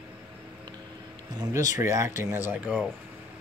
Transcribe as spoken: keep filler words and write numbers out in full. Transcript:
And I'm just reacting as I go.